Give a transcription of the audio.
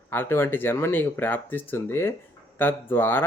అటువంటి జన్మ నీకు ప్రాప్తిస్తుంది. తద్వారా.